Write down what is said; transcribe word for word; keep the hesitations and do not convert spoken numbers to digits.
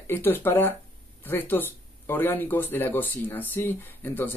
Esto es para restos orgánicos de la cocina, ¿sí? Entonces,